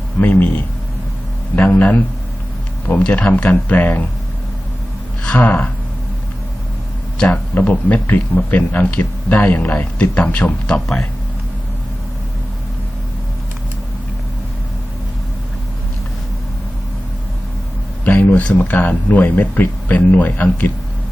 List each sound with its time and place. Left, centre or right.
0.2 s a man's voice: centre
5.2 s gasp: centre
7.5 s a man's voice: centre
18.0 s a man's voice: left